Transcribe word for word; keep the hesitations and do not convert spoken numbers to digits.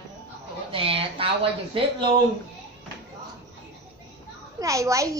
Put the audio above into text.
Ủa nè, tao quay trực tiếp luôn. Này quay.